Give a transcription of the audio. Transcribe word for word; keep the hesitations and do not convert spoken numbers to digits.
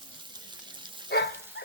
(no speech)